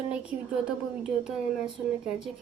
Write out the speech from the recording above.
Sonraki videoda bu videodan hemen sonra gelecek.